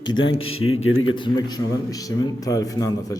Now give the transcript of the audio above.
Giden kişiyi geri getirmek için olan işlemin tarifini anlatacağım.